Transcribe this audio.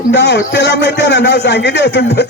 नाव त्याला माहिती आहे ना, नाव सांगितले तुमचं.